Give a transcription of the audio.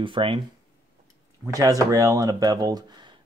Frame, which has a rail and a beveled